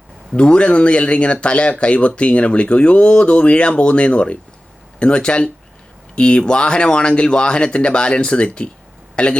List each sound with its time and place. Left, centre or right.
0.3 s speech: left